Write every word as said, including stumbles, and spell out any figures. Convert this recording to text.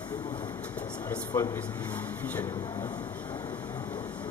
Das ist alles voll mit diesen Viechern hier unten, ne?